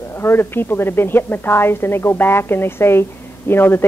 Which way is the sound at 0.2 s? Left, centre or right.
Left.